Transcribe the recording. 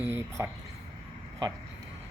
มี port